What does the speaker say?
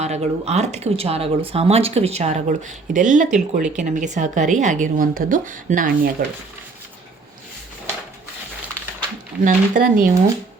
ವಿಚಾರಗಳು, ಆರ್ಥಿಕ ವಿಚಾರಗಳು, ಸಾಮಾಜಿಕ ವಿಚಾರಗಳು ಇದೆಲ್ಲ ತಿಳ್ಕೊಳ್ಳಿಕ್ಕೆ ನಮಗೆ ಸಹಕಾರಿಯಾಗಿರುವಂಥದ್ದು ನಾಣ್ಯಗಳು. ನಂತರ ನೀವು.